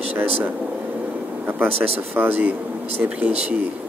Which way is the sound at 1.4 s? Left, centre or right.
Right.